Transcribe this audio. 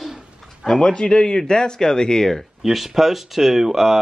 And what'd you do to your desk over here? You're supposed to